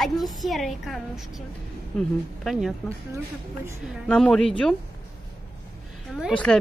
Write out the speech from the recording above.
Одни серые камушки. Угу, понятно. Мне так больше нравится. На море идем? На море? После.